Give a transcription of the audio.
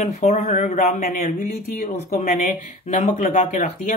400 ग्राम मैंने अरबी ली थी, उसको मैंने नमक लगा के रख दिया।